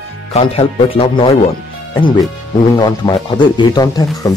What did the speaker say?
Can't help but love Noivern. Anyway, moving on to my other 8 on 10 from